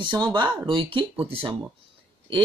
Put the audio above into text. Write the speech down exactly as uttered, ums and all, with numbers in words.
প্রতিসম বা রৈখিক প্রতিসাম্য।